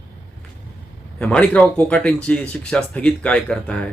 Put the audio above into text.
माणिकराव कोकाटेंची शिक्षा स्थगित काय करताय?